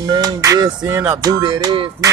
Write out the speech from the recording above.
Name, yes, and I do that ass.